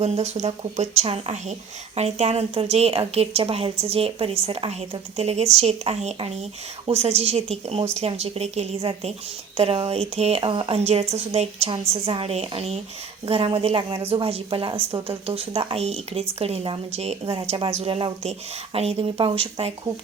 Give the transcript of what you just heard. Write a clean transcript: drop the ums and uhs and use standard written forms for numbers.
सुगंधसुद्धा खूपच छान आहे. आणि त्यानंतर जे गेटच्या बाहेरचं जे परिसर आहे तर तिथे लगेच शेत आहे आणि ऊसाची शेती मोस्टली आमच्या इकडे केली जाते. तर इथे अंजिराचं सुद्धा एक छानसं झाड आहे आणि घरामध्ये लागणारा जो भाजीपाला असतो तर तो सुद्धा आई इकडेच कडेला म्हणजे घराच्या बाजूला लावते. आणि तुम्ही पाहू शकताय खूप.